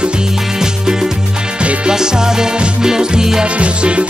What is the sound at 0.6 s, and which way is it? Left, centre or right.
Music, centre.